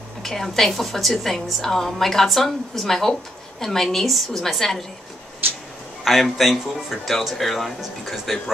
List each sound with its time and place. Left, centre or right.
0.2 s speech: centre
5.4 s a sound: right
6.0 s speech: centre